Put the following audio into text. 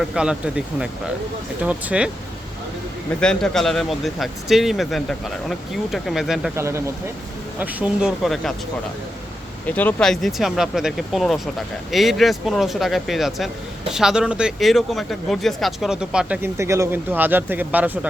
কালারটা দেখুন একবার, এটা হচ্ছে মেজেন্টা কালারের মধ্যে থাকছে, cherry magenta colour, অনেক কিউট একটা মেজেন্টা কালারের মধ্যে অনেক সুন্দর করে কাজ করা। এটারও প্রাইস দিচ্ছি আমরা আপনাদেরকে 1500 টাকা। এই ড্রেস 1500 টাকায় পেয়ে যাচ্ছেন। সাধারণত এরকম একটা গর্জিয়াস কাজ করা দোপাট্টা কিনতে গেলেও কিন্তু 1000 থেকে 1200 টাকা।